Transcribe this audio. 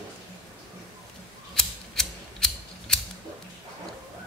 (no speech)